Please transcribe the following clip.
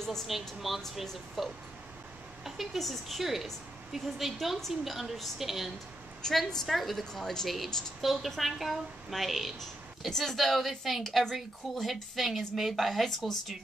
Listening to Monsters of Folk. I think this is curious because they don't seem to understand trends start with the college-aged. Philip DeFranco, my age. It's as though they think every cool hip thing is made by high school students.